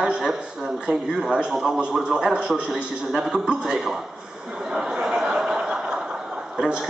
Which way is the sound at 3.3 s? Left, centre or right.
Centre.